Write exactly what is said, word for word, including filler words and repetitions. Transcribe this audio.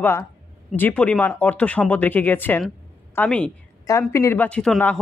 বাবা যে পরিমাণ অর্থ সম্পদ রেখে গেছেন, আমি এমপি নির্বাচিত না।